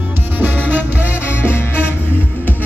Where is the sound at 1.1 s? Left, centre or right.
Left.